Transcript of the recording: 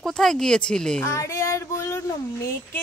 কোথায় গিয়েছিলে? আরে আর বলো না, মেয়েকে।